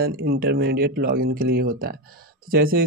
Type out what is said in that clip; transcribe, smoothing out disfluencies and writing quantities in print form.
Intermediate login के लिए होता है। तो जैसे।